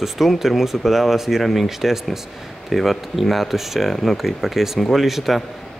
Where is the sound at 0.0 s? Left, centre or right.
Centre.